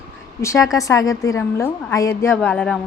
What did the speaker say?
విశాఖ సాగర్ తీరంలో అయోధ్య బాలరాముడు.